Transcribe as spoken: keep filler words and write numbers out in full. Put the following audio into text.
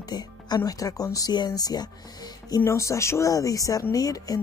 A nuestra conciencia y nos ayuda a discernir.